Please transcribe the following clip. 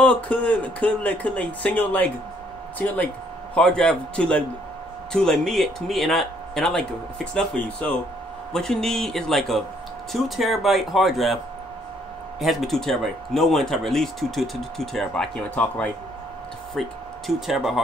Could like send your hard drive to me, and I like fix it up for you. So what you need is like a 2 terabyte hard drive. It has to be 2 terabyte, no 1 terabyte, at least 2 terabyte. I can't even talk right. The freak, 2 terabyte hard.